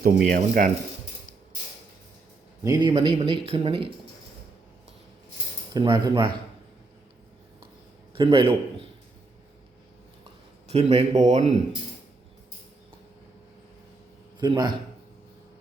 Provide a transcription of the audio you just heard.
ตัวเมียเหมือนกัน นี่นี่มานี่มานี่ขึ้นมานี่ ขึ้นมาขึ้นมา ขึ้นไปลูก ขึ้นไปข้างบน ขึ้นมา